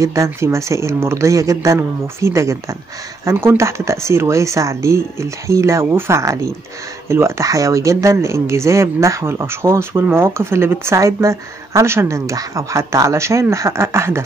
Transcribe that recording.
جدا في مسائل مرضية جدا ومفيدة جدا. هنكون تحت تأثير واسع للحيلة وفعالين. الوقت حيوي جدا لانجذاب نحو الأشخاص والمواقف اللي بتساعدنا علشان ننجح أو حتى علشان نحقق أهدافنا.